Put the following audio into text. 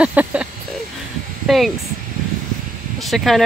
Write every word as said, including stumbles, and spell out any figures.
Thanks. Shekinah.